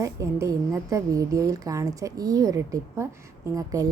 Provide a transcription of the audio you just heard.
എന്റെ ഇന്നത്തെ വീഡിയോയിൽ കാണിച്ച ഈ ഒരു ടിപ്പ് നിങ്ങൾക്ക്.